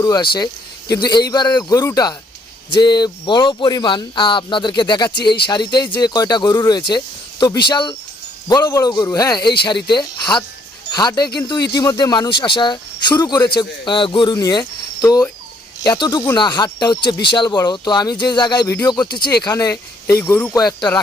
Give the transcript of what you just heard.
গরু আসে, কিন্তু এইবারের গরুটা যে বড় পরিমাণ আপনাদেরকে দেখাচ্ছি। এই সারিতেই যে কয়টা গরু রয়েছে, তো বিশাল বড় বড় গরু। হ্যাঁ, এই সারিতে হাটে কিন্তু ইতিমধ্যে মানুষ আসা শুরু করেছে গরু নিয়ে। তো এতটুকু না, হাটটা হচ্ছে বিশাল বড়। তো আমি যে জায়গায় ভিডিও করতেছি এখানে এই গরু কয়েকটা।